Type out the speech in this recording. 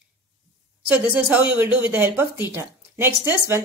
So this is how you will do with the help of theta. Next is when